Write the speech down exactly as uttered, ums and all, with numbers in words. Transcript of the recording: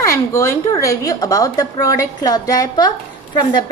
I am going to review about the product cloth diaper from the